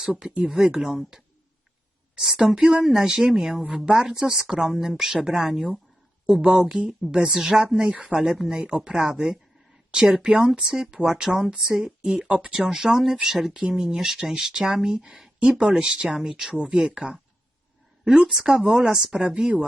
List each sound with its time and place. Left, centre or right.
0.1 s speech: centre
6.2 s a woman's voice: centre
19.1 s speech: right